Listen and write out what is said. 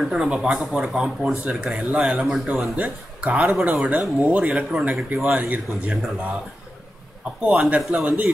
நம்ம பார்க்க போகிற காம்பவுண்ட்ஸில் இருக்கிற எல்லா எலமெண்ட்டும் வந்து கார்பனை விட மோர் எலக்ட்ரோநெகட்டிவாக இருக்கும் ஜென்ரலாக. அப்போது அந்த இடத்துல வந்து.